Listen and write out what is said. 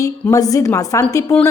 મસ્જિદમાં શાંતિપૂર્ણ.